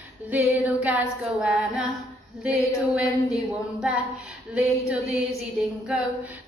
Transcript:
Little Gaz Goanna, little Wendy Wombat, little Dizzy Dingo.